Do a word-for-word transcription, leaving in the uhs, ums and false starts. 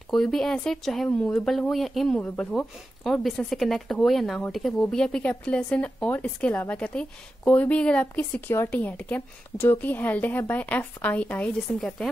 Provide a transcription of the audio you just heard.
कोई भी एसेट चाहे वो मूवेबल हो या इमूवेबल हो और बिजनेस से कनेक्ट हो या ना हो, ठीक है, वो भी आपकी कैपिटल एसेट। और इसके अलावा कहते हैं कोई भी अगर आपकी सिक्योरिटी है, ठीक है, जो कि हेल्ड है bye F I I, जिसे हम कहते हैं।